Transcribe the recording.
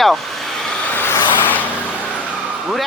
যাও, ঘুরে।